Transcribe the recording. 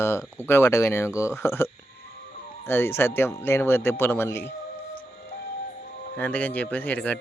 కుక్కలు పట్టకపోయినాయి అనుకో, అది సత్యం, లేనిపోతే తిప్పలు మళ్ళీ. అందుకని చెప్పేసి ఇక్కడ.